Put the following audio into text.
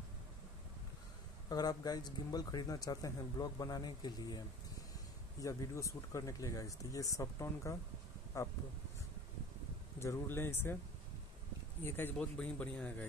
अगर आप guys gimbal खरीदना चाहते हैं ब्लॉग बनाने के लिए या वीडियो शूट करने के लिए गाइज, तो ये सबटॉन का आप ज़रूर लें इसे। ये गाइज बहुत बढ़िया है गाइज।